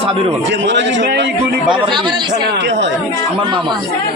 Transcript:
সাবিরুল। যে মারা গেছে বাবার কে হয়? আমার মামা।